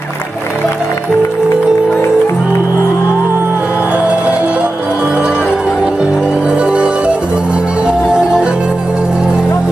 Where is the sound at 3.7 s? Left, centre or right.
Right.